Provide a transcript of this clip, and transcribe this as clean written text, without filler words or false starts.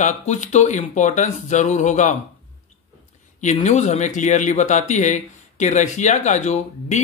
कुछ तो इम्पोर्टेंस जरूर होगा। ये न्यूज हमें क्लियरली बताती है कि रशिया का जो डी।